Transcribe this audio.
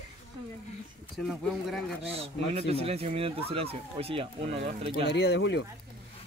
Se nos fue un gran guerrero. Un minuto de silencio, un minuto de silencio. Hoy sí ya. 1, 2, 3, ya. Con la herida de Julio.